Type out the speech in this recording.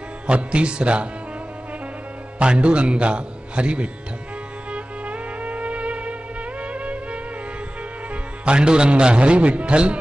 और तीसरा पांडुरंगा हरि विट्ठल। पांडुरंगा हरि विट्ठल।